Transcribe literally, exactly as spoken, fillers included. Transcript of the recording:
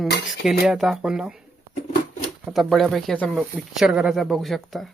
Mix केली आहे आता आपण. आता बड्यापैकी याचा मिक्सचर करायचा, बघू शकता.